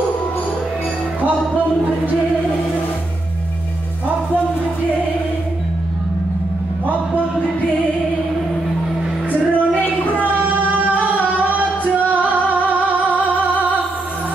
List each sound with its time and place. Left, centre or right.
9.3 s music: left
9.8 s a sound: left
10.3 s singing: right
11.5 s music: right